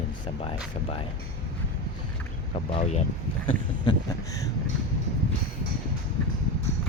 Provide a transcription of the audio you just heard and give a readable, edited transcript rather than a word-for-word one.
สบายสบาย กับบ่าวยัน